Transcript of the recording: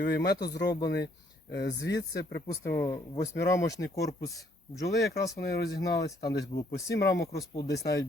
Метод зроблений. Звідси, припустимо, восьмирамочний корпус бджоли, якраз вони розігналися, там десь було по 7 рамок розплод, десь навіть.